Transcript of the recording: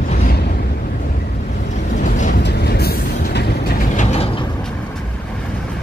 (no speech)